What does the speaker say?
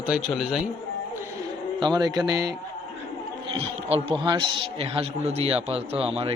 কোথায় চলে যাই। তো আমার এখানে অল্প হাঁস, এই হাঁসগুলো দিয়ে আপাতত আমার।